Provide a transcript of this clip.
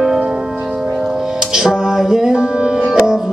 Trying every.